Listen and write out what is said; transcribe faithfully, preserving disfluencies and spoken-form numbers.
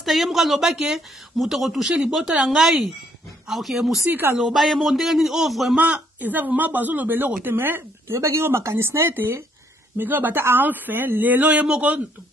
Ye moko alobaki moto akotouche libota ya ngai akoke mosika. Aloba ye moko ndenge nini oyo vraiment eza vraiment bazoloba eloko te, mais toyebaki yo makanisi na ye te. Mais kaka bata enfin lelo ye moko.